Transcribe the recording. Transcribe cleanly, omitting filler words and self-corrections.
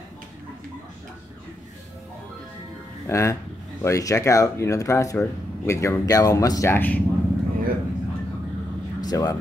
Well, you check out, you know the password, with your yellow mustache. Yep. So,